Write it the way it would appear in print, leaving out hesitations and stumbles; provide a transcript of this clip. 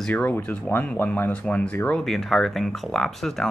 0, which is 1, 1 minus 1, 0. The entire thing collapses down.